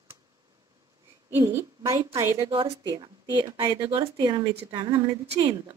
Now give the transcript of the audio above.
ഇനി by Pythagoras theorem, Pythagoras theorem വെച്ചിട്ടാണ് നമ്മളിത് ചെയ്യുന്നത്.